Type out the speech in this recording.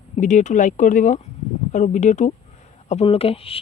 ভিডিঅ'টো লাইক কৰি দিব আৰু ভিডিঅ'টো আপোনালোকে।